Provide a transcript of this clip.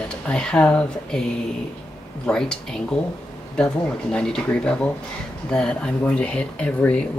I have a right angle bevel, like a 90-degree bevel, that I'm going to hit every